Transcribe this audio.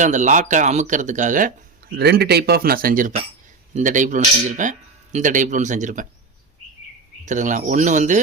அந்த லாக்கை அமுக்கிறதுக்காக ரெண்டு டைப் ஆஃப் நான் செஞ்சுருப்பேன். இந்த டைப்பில் ஒன்று செஞ்சுருப்பேன், இந்த டைப்பில் ஒன்று செஞ்சுருப்பேன். சரிங்களா? ஒன்று வந்து